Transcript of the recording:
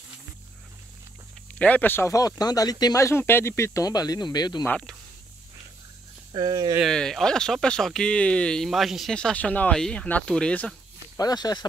E aí, pessoal, voltando ali, tem mais um pé de pitomba ali no meio do mato. Olha só, pessoal, que imagem sensacional aí, a natureza. Olha só essa.